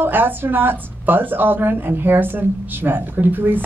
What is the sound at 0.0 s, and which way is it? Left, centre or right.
A woman's voice, right.